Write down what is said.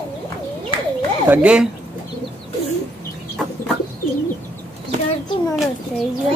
थक गए? डर तो।